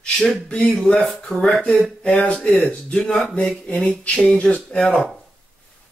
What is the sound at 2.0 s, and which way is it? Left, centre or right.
Speech, centre.